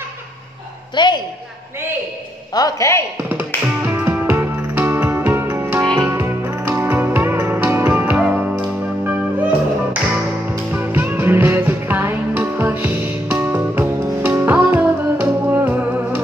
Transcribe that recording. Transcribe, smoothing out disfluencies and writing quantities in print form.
Play. Play. Okay. There's a kind of hush all over the world.